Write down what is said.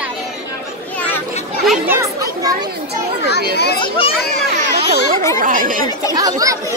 He looks like Ryan Toy Review. Like a little Ryan.